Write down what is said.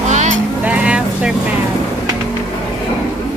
The aftermath.